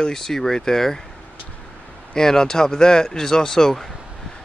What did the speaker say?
Barely see right there. And on top of that, it is also